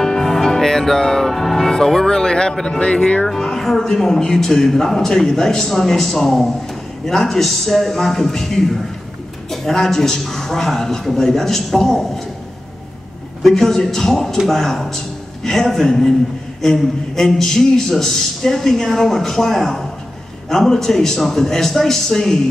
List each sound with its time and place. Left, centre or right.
0.0 s music: centre
1.3 s speech: centre
2.8 s speech: left
3.3 s a man's voice: centre
13.4 s a man's voice: centre